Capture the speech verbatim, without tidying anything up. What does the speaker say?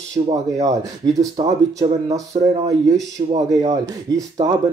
യേശുവാകയാൽ, ഇത് സ്ഥാപിച്ചവൻ നസ്രനായ യേശുവാകയാൽ ഈ സ്ഥാപനം.